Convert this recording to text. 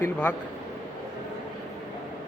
भाग.